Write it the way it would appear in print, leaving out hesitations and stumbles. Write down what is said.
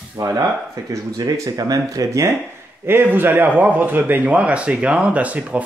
Voilà, fait que je vous dirais que c'est quand même très bien. Et vous allez avoir votre baignoire assez grande, assez profonde.